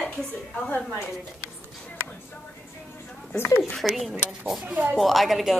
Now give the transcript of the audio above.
Kiss it. I'll have my internet kiss it. This has been pretty uneventful. Well, I gotta go.